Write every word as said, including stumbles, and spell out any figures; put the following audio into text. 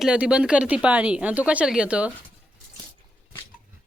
ती बंद करती पाणी आणि तू कशाला घेतो?